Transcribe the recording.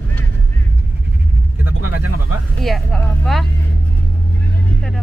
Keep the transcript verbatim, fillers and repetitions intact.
Kita buka kaca nggak apa-apa? Iya, nggak apa-apa.